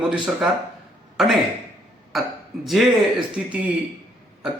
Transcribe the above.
મોદી સરકાર. અને જે સ્થિતિ.